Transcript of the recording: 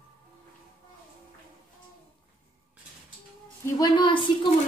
Y bueno, así como